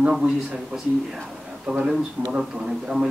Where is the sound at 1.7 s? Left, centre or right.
Right.